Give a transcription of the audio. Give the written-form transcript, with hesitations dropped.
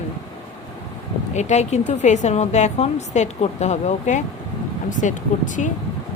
এটাই কিন্তু ফেসের মধ্যে এখন সেট করতে হবে। ওকে, আমি সেট করছি।